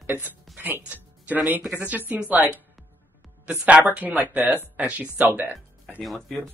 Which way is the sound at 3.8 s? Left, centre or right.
Right.